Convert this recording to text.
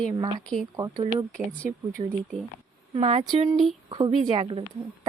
মাকে কত লোক গেছে পুজো দিতে। মা চণ্ডী খুবই জাগ্রত।